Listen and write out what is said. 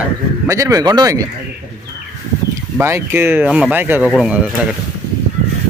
வச்சிருப்பேன், கொண்டு வாங்க. பைக்கு. ஆமாம், பைக்கை கொடுங்க, கிடக்கட்டும்.